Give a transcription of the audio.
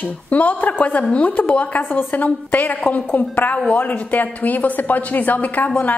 Uma outra coisa muito boa, caso você não tenha como comprar o óleo de tea tree, você pode utilizar o bicarbonato.